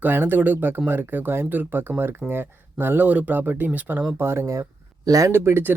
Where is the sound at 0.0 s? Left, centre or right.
Right.